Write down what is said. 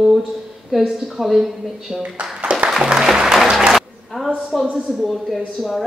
Award goes to Colin Mitchell. Our Sponsors Award goes to our